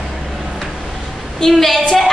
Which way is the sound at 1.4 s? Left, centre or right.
Centre.